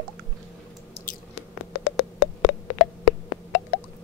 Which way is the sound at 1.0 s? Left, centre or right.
Left.